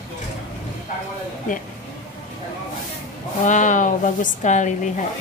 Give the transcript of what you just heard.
Ya. Wow, bagus sekali, lihat.